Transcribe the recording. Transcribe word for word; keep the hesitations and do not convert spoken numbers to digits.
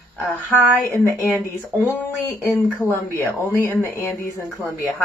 Uh, high in the Andes, only in Colombia, only in the Andes in Colombia.